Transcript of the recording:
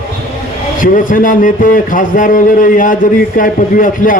शिवसेना नेते, खासदार वगैरे या जरी काय पदवी असल्या.